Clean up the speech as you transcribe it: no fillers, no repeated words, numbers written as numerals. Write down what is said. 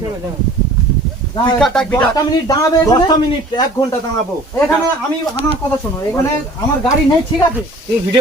তুই কার ডাকবি ডাক। 10টা মিনিট দাঁড়াবে এখানে? 10টা মিনিট 1 ঘন্টা দাঁড়াবো। এখানে আমি আমার কথা শোনো, এখানে আমার গাড়ি নেই, ঠিক আছে? তুই ভিডিও।